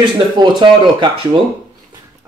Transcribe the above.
Using the Fortado capsule.